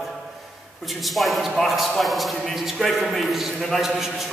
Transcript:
Which can spike his back, spike his kidneys. It's great for me because he's in a nice position to